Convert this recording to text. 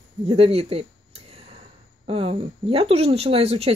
ядовитый. Я тоже начала изучать.